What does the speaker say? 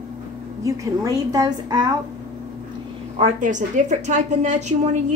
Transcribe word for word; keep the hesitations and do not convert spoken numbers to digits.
You can leave those out, or if there's a different type of nuts you want to use.